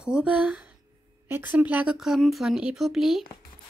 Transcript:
Probeexemplar gekommen von Epubli.